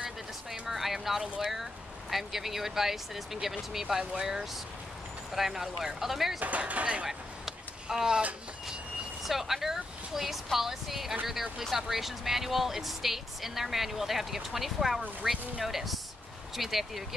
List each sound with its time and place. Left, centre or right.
0.5 s speech: centre
6.7 s speech: right
7.1 s vehicle: centre
9.2 s speech: centre